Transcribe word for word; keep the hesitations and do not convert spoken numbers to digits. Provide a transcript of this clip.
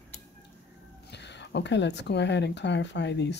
Okay, let's go ahead and clarify these.